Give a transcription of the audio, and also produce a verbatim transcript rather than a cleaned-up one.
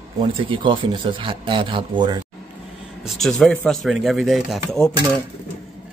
You want to take your coffee and it says add hot water. It's just very frustrating every day to have to open it.